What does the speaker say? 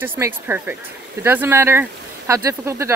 Just makes perfect. It doesn't matter how difficult the dog.